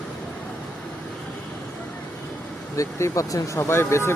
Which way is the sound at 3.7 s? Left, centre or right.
Left.